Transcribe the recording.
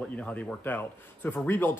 Let you know how they worked out. So for rebuild